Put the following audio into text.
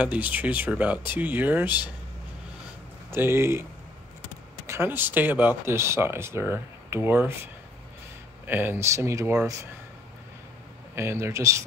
Had these trees for about 2 years. They kind of stay about this size. They're dwarf and semidwarf, and they're just